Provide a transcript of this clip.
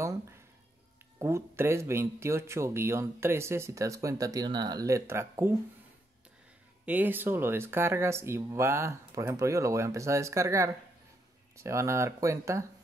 Q328-13. Si te das cuenta, tiene una letra Q. Eso lo descargas y va, por ejemplo, yo lo voy a empezar a descargar. Se van a dar cuenta.